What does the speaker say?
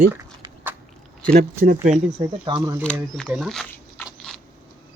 చిన్న చిన్న పెయింటింగ్స్ అయితే కామన్ అండి ఏ వెహికల్కైనా.